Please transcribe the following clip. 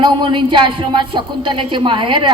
मुनींच्या आश्रमात शकुंतलेचे माहेर.